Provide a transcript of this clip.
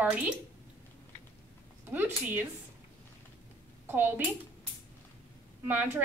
Blue cheese, Colby, Monterey.